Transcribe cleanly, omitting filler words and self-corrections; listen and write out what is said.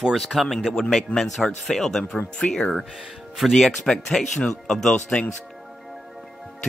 His coming that would make men's hearts fail them from fear for the expectation of those things to